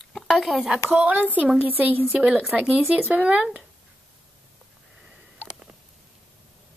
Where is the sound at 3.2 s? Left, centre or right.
Right.